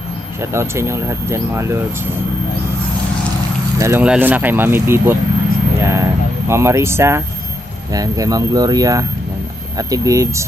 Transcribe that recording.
Shout out sa inyong lahat dyan mga Lods. Lalong lalo na kay Mami Bibot. Ayan. Mama Risa. Ayan, kay Ma'am Gloria. Ayan, Ate Bibs.